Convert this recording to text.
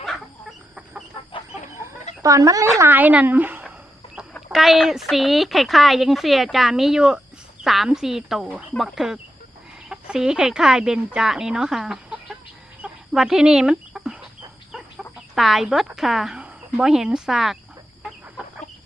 ตอนมันหลายๆ นั่น ไก่สีคล้ายๆ จั่งซี้จ้า มีอยู่สามสี่โต บักเถิก สีคล้ายๆ เบญจะนี่เนาะค่ะ บัดทีนี้มันตายเบิดค่ะ บ่เห็นซาก